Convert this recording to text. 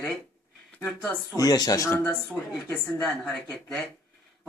Yurtta sulh, İyi yaşa aşkım. Cihanda sulh ilkesinden hareketle.